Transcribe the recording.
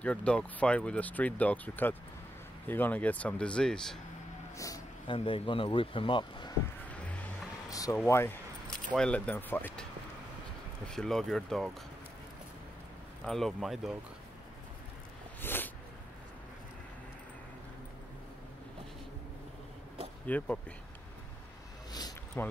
Your dog fight with the street dogs because you're gonna get some disease and they're gonna rip him up. So why let them fight if you love your dog? I love my dog. Yeah, puppy. Come on.